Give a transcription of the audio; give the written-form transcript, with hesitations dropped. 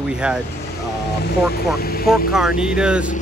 We had pork carnitas.